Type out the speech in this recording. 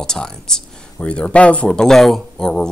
Times. We're either above, we're below, or we're